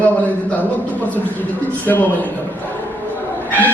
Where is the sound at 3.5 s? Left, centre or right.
Left.